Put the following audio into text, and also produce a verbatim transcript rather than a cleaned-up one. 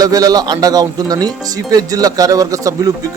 వేళలా అండగా ఉంటుందని సిపిఐ జిల్లా కార్యవర్గ సభ్యులు.